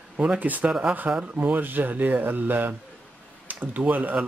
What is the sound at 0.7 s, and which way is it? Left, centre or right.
Speech, right.